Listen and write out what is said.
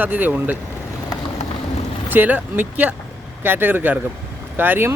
സാധ്യതയുണ്ട് മിക്ക കാറ്റഗറിക്കാർക്കും. കാര്യം.